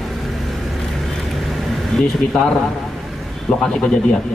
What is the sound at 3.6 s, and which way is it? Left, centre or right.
Speech, left.